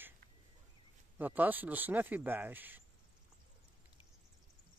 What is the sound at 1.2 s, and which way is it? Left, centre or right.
Speech, centre.